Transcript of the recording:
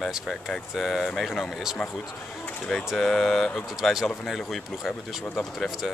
Lijst kijkt meegenomen is. Maar goed, je weet ook dat wij zelf een hele goede ploeg hebben. Dus wat dat betreft.